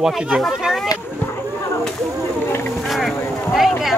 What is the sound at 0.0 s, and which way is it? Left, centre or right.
Speech, centre.